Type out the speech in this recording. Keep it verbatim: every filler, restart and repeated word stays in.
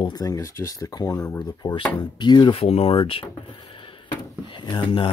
Whole thing is just the corner where the porcelain. Beautiful Norge. And uh,